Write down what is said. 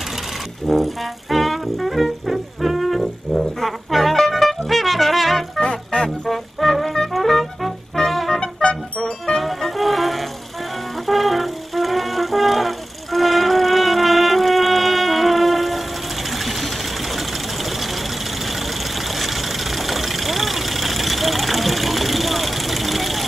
(no speech)